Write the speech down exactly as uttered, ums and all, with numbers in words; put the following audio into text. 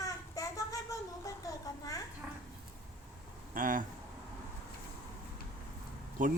แต่ต้องให้พวกหนูไปเกิดก่อนนะ ค่ะ อ่า ผล